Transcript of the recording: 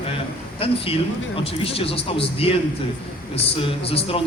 Ten film oczywiście został zdjęty ze strony.